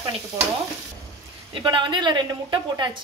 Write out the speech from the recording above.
பண்ணிக்க போகிறோம். இப்போ நான் வந்து இதில் 2 முட்டை போட்டாச்சு.